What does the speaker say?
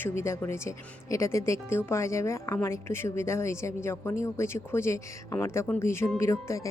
সুবিধা করেছে, এটাতে দেখতেও পাওয়া যাবে। আমার একটু সুবিধা হয়েছে, আমি যখনই ও কিছু খোঁজে আমার তখন ভীষণ বিরক্ত। একা।